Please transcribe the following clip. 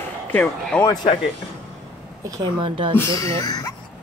Okay, I want to check it. It came undone, didn't it?